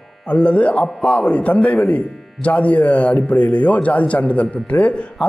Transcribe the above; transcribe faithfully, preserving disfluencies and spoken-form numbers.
அல்லது அப்பா வழி தந்தை வழி ஜாதிய அடிப்படையிலேயோ ஜாதி சான்றிதழ் பெற்று.